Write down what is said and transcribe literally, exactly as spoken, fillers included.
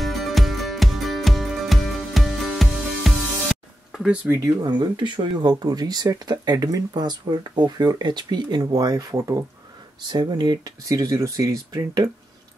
Today's video I'm going to show you how to reset the admin password of your H P Envy Photo seven eight zero zero series printer.